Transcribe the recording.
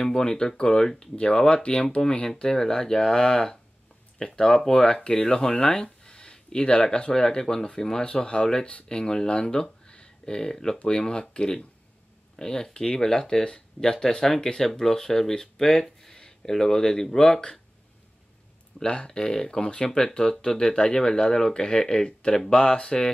Bonito el color. Llevaba tiempo, mi gente, ¿verdad? Ya estaba por adquirirlos online y da la casualidad que cuando fuimos a esos outlets en Orlando los pudimos adquirir. Aquí, ¿verdad? Ya ustedes saben que es el Blood Service Pet, el logo de The Rock, ¿verdad? Como siempre, todos estos detalles, ¿verdad? De lo que es el tres bases.